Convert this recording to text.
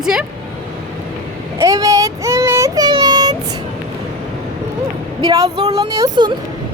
Evet, evet, evet. Biraz zorlanıyorsun.